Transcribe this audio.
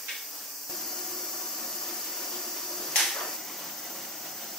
(no speech)